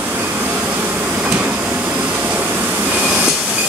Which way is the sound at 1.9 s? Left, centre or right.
Right.